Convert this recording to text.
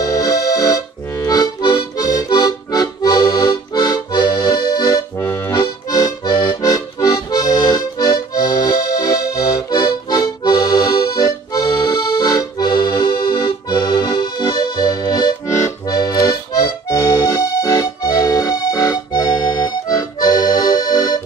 (no speech)